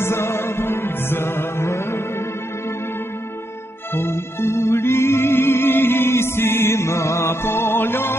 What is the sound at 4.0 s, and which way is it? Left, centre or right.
Music, left.